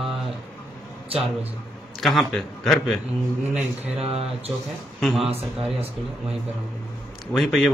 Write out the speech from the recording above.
4 बजे। कहाँ पे? घर पे? नहीं, खैरा चौक है, वहाँ सरकारी स्कूल है, वहीं पर हम लोग। वहीं पे ये।